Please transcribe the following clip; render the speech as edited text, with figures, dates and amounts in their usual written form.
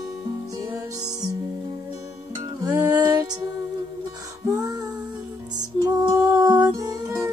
Your silver tongue once more. There.